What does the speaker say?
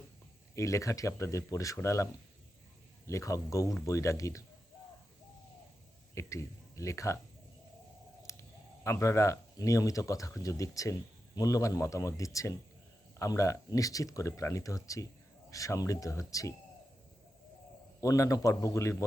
এই লেখাটি আপনাদের পড়ে শোনালাম। লেখক গৌর বৈরাগীর একটি লেখা। আপনারা নিয়মিত কথাকুঞ্জ দিচ্ছেন, মূল্যবান মতামত দিচ্ছেন, আমরা নিশ্চিত করে প্রাণিত হচ্ছি, সমৃদ্ধ হচ্ছি। অন্যান্য পর্বগুলির।